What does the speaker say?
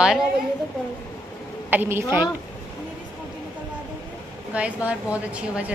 और अरे मेरी फ्रेंड। गाइस बाहर बहुत अच्छी हवा चल।